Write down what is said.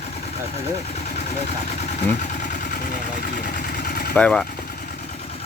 เออ ทะเล ทะเลครับ นี่ 120 ไปวะ